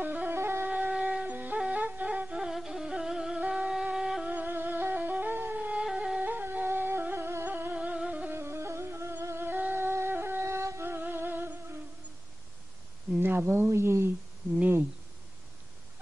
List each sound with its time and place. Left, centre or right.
0.0 s wind instrument: right
0.4 s wind instrument: right
0.7 s wind instrument: centre
1.6 s music: centre
4.3 s music: right
6.3 s music: right
8.3 s music: right
13.2 s speech: right